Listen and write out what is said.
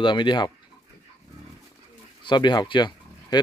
Giờ mới đi học. Sắp đi học chưa? Hết.